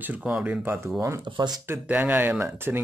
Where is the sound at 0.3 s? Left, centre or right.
Centre.